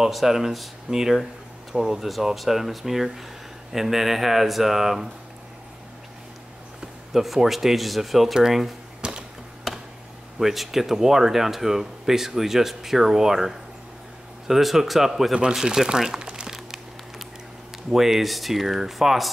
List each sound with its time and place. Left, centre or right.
0.1 s speech: centre
6.8 s speech: centre
9.0 s a sound: right
10.4 s speech: centre
15.6 s speech: centre
16.3 s a sound: right
17.9 s speech: centre